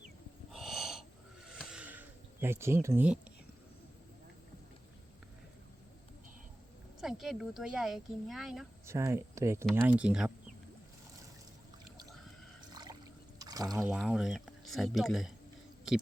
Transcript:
ใหญ่จริงตัวนี้ สังเกตดูตัวใหญ่กินง่ายเนาะ ใช่ ตัวใหญ่กินง่ายจริงๆครับ ว้าวว้าวเลยอะไซส์ big เลย